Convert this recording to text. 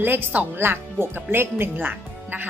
เลข 2 หลักบวกกับเลข 1 หลักนะคะ